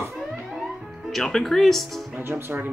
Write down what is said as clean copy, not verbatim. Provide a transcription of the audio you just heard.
Jump increased? My jump's already